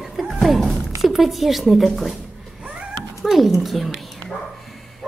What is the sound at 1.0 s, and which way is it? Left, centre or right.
Speech, centre.